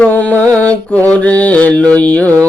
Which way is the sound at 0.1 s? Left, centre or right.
Left.